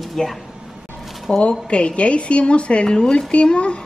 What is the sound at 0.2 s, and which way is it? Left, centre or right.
Speech, centre.